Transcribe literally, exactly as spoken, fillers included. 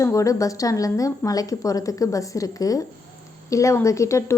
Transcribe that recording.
Tiruchengode bus ஸ்டாண்ட்லேருந்து மலைக்கு போகிறதுக்கு பஸ் இருக்குது. இல்லை உங்ககிட்ட டூ.